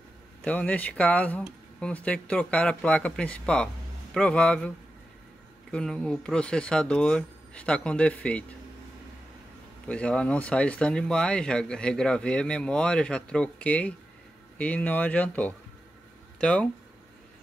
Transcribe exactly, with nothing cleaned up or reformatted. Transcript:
Então, neste caso, vamos ter que trocar a placa principal. Provável que o, o processador está com defeito, pois ela não sai de stand-by. Já regravei a memória, já troquei e não adiantou. Então,